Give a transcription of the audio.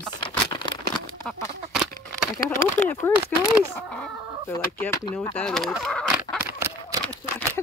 I gotta open it first, guys. They're like, yep, we know what that is. I can't.